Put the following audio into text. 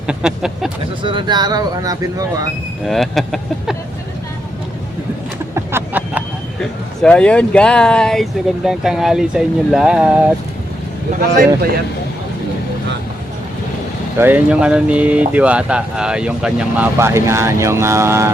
Sa susunod na araw, hanapin mo ko ah. So ayun guys, magandang tanghali sa inyo lahat. Naka-live ba yan? So ayun yung ano ni Diwata, yung kanyang mga pahingahan, yung